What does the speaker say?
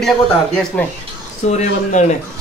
को उतार दिया इसने, सूर्य बंदर ने।